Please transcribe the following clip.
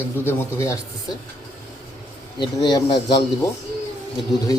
দুধের মতো হয়ে আসতেছে। এটাতে আমরা জাল দিব, দুধ হয়ে।